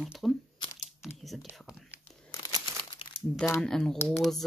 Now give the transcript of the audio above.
Noch drin. Hier sind die Farben. Dann in Rose.